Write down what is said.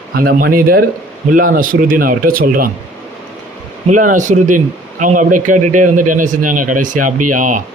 அந்த மனிதர் முல்லா நஸ்ருதீன் அவர்கிட்ட சொல்கிறாங்க. முல்லா நஸ்ருதீன் அவங்க அப்படியே கேட்டுகிட்டே இருந்துட்டு என்ன செஞ்சாங்க, கடைசியாக அப்படியா?